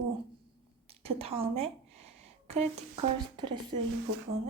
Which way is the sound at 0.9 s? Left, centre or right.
Centre.